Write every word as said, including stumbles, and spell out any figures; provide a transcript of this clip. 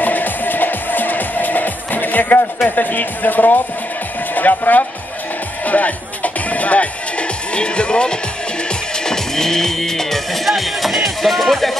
Мне кажется, это ниндзя дроп. Я прав? Дай, дай. Ниндзя дроп. И это стиль. Только будь.